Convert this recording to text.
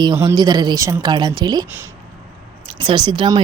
ಹೊಂದಿದ್ದಾರೆ ration card ಅಂಥೇಳಿ sir Siddaramaiah.